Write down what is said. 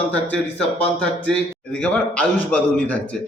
থাকছে, ঋষভ পন্থ থাকছে, এদিকে আবার আয়ুষ বাদোনি থাকছে।